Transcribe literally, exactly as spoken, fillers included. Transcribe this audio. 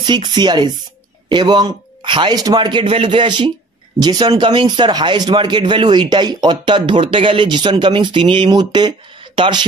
Six CRS. এবং highest market ভ্যালুতে আসি, জেসন কামিংস তার highest market value এইটাই, অর্থাৎ ধরতে গেলে জেসন কামিংস তিনি এই মুহূর্তে তার।